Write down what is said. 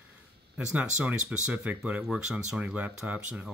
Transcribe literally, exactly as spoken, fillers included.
It's not Sony specific, but it works on Sony laptops and